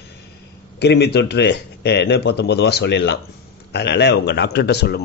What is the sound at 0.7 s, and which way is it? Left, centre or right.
A man's voice, left.